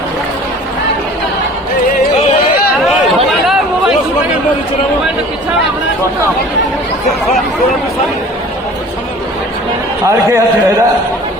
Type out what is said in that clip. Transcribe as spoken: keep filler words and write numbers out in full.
আর কে আছে এরা?